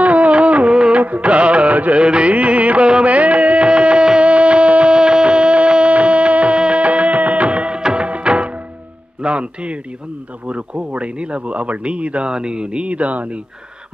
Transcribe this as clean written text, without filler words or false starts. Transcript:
ராஜதீபமே. நான் தேடி வந்த ஒரு கோடை நிலவு அவள் நீதானே நீதானே.